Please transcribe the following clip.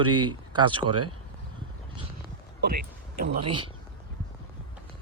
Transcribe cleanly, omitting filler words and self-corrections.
কাজ করে। ওরে আল্লাহ রে।